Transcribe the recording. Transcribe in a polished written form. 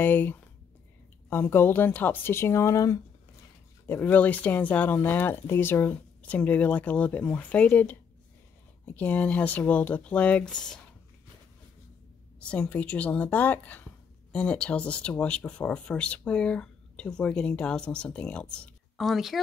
A golden top stitching on them. That really stands out on that. These are seem to be like a little bit more faded. Again, has the rolled up legs. Same features on the back. And it tells us to wash before our first wear to avoid getting dyes on something else. On the